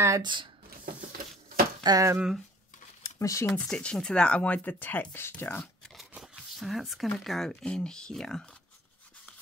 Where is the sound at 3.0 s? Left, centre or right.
Left.